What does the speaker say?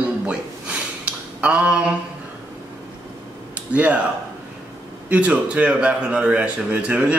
Boy. Yeah. YouTube, today we're back with another reaction video. Today we're